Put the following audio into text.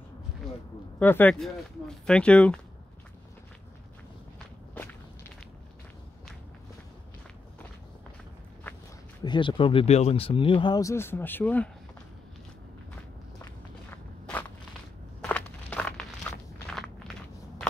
Perfect. Yes, man. Thank you. Here they're probably building some new houses, I'm not sure.